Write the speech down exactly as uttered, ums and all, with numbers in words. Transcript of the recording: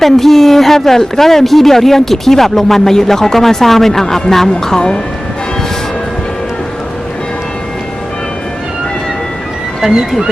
เป็นที่แทบจะก็เป็นที่เดียวที่อังกฤษที่แบบโรมันมายึดแล้วเขาก็มาสร้างเป็นอ่างอาบน้ำของเขา ตอนนี้ถือ